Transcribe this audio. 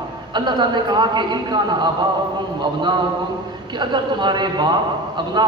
अल्लाह ताला ने कहा कि इन काना आबाउकुम अबनाउकुम, कि अगर तुम्हारे बाप, अबना।